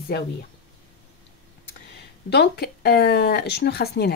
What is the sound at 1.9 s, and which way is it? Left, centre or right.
Speech, left.